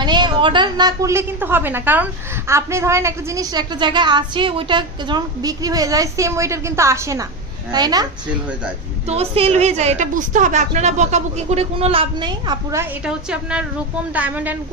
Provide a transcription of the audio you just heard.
মানে অর্ডার না করলে কিন্তু হবে না, কারণ আপনি ধরেন একটা জিনিস একটা জায়গায় আসে, ওইটা যখন বিক্রি হয়ে যায় সেম ওইটার কিন্তু আসে না, তাই না? সেল হয়ে যায়। তো সেল হয়ে যায়, এটা বুঝতে হবে। আপনারা বকাবকি করে কোনো লাভ নেই আপুরা। এটা হচ্ছে আপনার রূপম ডায়মন্ড অ্যান্ড।